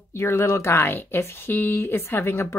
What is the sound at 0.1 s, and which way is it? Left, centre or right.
Speech, left.